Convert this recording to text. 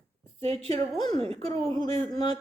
Це червоний круглий знак.